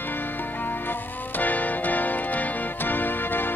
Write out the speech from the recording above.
(no speech)